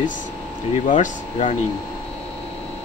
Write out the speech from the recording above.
Is reverse running.